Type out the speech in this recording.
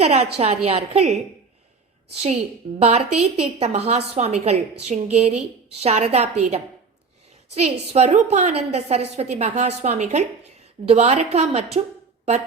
சங்கராச்சாரியார்கள் ஸ்ரீ பாரதி தீர்த்த மகாசுவாமிகள் சிருங்கேரி சாரதா பீடம், ஸ்ரீ ஸ்வரூபானந்த சரஸ்வதி மகாசுவாமிகள் துவாரகா மற்றும்.